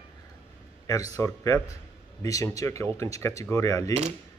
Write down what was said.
R45 5 yoki 6 kategoriyali.